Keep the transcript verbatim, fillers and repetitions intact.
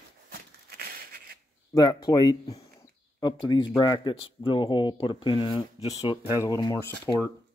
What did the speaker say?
That plate up to these brackets, drill a hole, put a pin in it, just so it has a little more support.